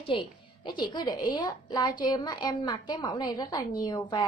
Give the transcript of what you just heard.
Các chị cứ để ý livestream á, em mặc cái mẫu này rất là nhiều và.